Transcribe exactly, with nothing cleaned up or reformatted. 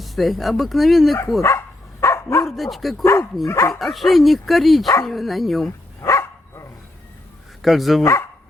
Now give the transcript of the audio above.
Обыкновенный кот. Мордочка крупненький, ошейник коричневый на нем. Как зовут?